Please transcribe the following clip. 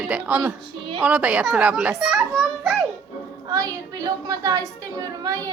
Onu da yatır ablası. Hayır, bir lokma daha istemiyorum. Hayır.